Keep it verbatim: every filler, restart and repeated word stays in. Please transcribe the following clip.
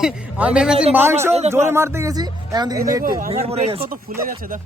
আমি ভেবেছি মাংস জোরে মারতে গেছি, এখন দেখি নেটে ভেঙে পড়ে গেছে। কত ফুলে গেছে দেখো।